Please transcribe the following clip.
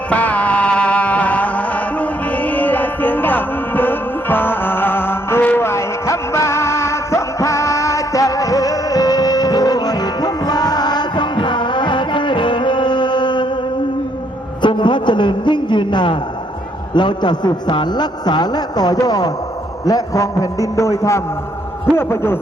ฟ้า ดูดีและเสียงดังถึงฟ้า ด้วยคำว่าทรงพระเจริญ ด้วยคำว่าทรงพระเจริญ ทรงพระเจริญยิ่งยืนนาน เราจะสืบสานรักษาและต่อยอด และครองแผ่นดินโดยธรรม เพื่อประโยชน์